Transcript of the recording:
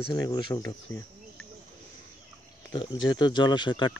এগুলো সব ডাফনিয়া। তো যেহেতু জলাশয় কাট।